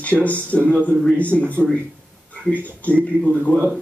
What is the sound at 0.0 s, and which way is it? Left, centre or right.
Speech, left.